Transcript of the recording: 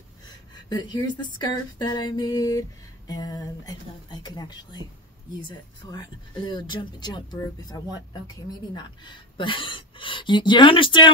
But here's the scarf that I made, and I love I can actually use it for a little jump rope if I want. Okay, maybe not, but you understand.